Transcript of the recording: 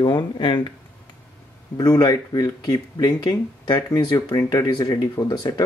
On and blue light will keep blinking. That means your printer is ready for the setup.